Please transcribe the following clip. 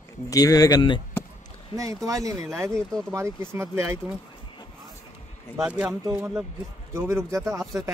Give away करने। नहीं, तुम्हारे लिए नहीं लाए थे, ये तो तुम्हारी किस्मत ले आई तुम्हें। बाकी हम तो मतलब जिस जो भी रुक जाता आपसे।